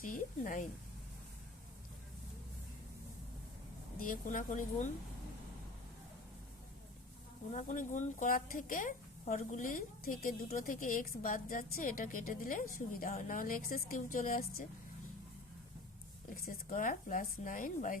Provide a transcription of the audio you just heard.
3 9 দিয়ে কোনাকুনি গুণ। কোনাকুনি গুণ করার থেকে হরগুলি থেকে দুটো থেকে এক্স বাদ যাচ্ছে, এটা কেটে দিলে সুবিধা হয়, নাহলে এক্স কিউব চলে আসছে। X square plus 9 by.